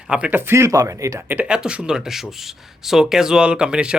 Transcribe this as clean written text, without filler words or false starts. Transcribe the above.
আপনি একটা ফিল পাবেন। এটা এটা এত সুন্দর একটা shoes. So casual combination.